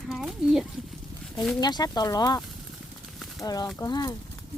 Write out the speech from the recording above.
Cái nhớ sát tỏ lo. Lo có ha.